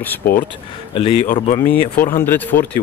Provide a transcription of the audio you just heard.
Sport اللي هي 400 440.